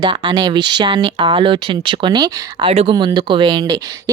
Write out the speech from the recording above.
అనే విషయాన్ని ఆలోచించుకొని అడుగు ముందుకు వేయండి.